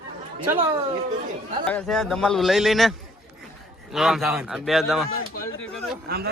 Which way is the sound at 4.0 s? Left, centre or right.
Centre.